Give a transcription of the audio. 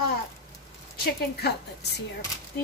Chicken cutlets here.